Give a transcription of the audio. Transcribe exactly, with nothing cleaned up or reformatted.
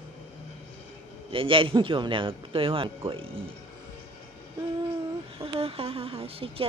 人家一定觉得我们两个对话很诡异。嗯，哈哈哈哈哈，睡觉。